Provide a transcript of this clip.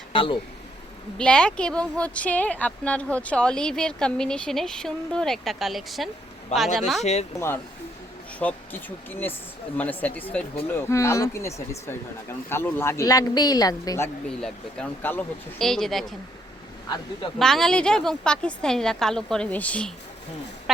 কালো। ব্ল্যাক এবং হচ্ছে আপনার হচ্ছে অলিভের কম্বিনেশনে সুন্দর একটা কালেকশন পাজামা। বাংলাদেশের তোমার সব কিছু কিনে মানে স্যাটিসফাইড হলেও কালো কিনে স্যাটিসফাইড হয় না, কারণ কালো লাগে। লাগবেই লাগবে। লাগবেই লাগবে, কারণ কালো হচ্ছে সৌন্দর্য। এই যে দেখেন, আর দুইটা খুলবো, দুইটা। বাঙালিরা এবং পাকিস্তানিরা কালো পরে বেশি।